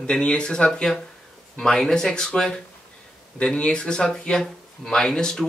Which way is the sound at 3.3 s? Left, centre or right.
Left.